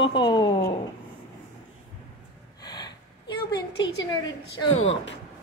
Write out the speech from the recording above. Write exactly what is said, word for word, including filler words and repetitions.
You've been teaching her to jump.